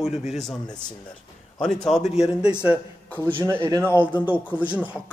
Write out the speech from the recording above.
Boylu biri zannetsinler. Hani tabir yerindeyse kılıcını eline aldığında o kılıcın hakkı.